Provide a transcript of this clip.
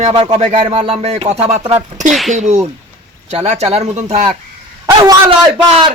আবার কবে গায়ের মারলাম বে? কথাবার্তা ঠিকই বল, চালা চালার মতন থাক। এই ওয়ালাই বার।